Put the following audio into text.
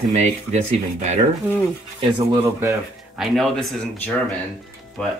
To make this even better is a little bit of, I know this isn't German, but